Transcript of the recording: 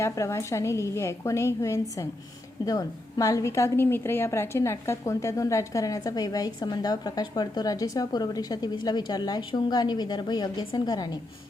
या प्रवाशाने लिहिली आहे. कोणे? ह्युएनसंग. 2. मालविकाग्निमित्र या प्राचीन नाटकात कोणत्या दोन राजघराण्याचा वैवाहिक संबंधावर प्रकाश पडतो? राज्यसेवा पूर्वपरीक्षा 23ला विचारला आहे. शुंग आणि विदर्भ यज्ञसेन घराणे.